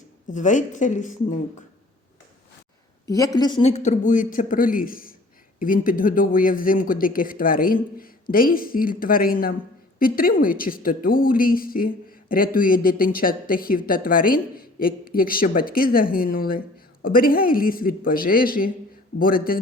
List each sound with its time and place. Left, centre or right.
0.3 s a woman's voice: left
3.1 s a woman's voice: centre; by 19.5 s left